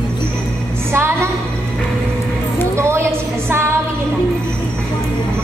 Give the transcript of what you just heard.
Sana, totoo yung sinasabi nila.